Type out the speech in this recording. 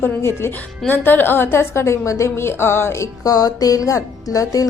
करून घेतली. नंतर त्याच कढईमध्ये मी एक तेल घातलं. तेल.